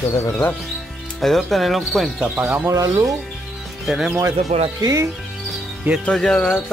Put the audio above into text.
De verdad. Hay que tenerlo en cuenta. Apagamos la luz, tenemos eso por aquí y esto ya.